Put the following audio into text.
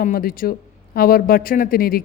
സമ്മതിച്ചു. അവർ ഭക്ഷണത്തിനിരിക്കെ.